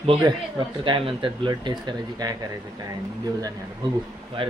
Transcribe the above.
बघूया डॉक्टर काय म्हणतात, ब्लड टेस्ट करायची, काय करायचं काय नाही, देव जाणे. आता बघू. बाहेर.